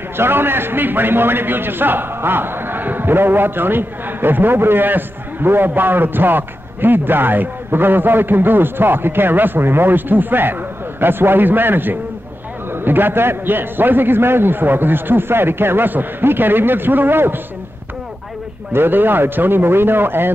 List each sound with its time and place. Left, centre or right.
0.2 s a man's voice: right
18.7 s a man's voice: right